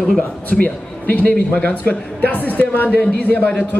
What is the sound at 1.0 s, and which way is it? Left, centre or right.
A man's voice, left.